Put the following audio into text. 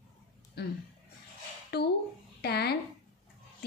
2 tan.